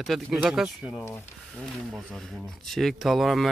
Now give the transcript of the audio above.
Aytdikmi zakaz? Bugun bozor kuni. Chek, talon.